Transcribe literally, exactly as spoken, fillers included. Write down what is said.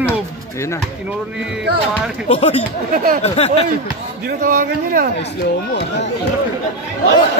Move. Ayun na. Tinuro ni Kumare. Oy! Oy! Di na tawagan niyo na. Ay, slow mo ah.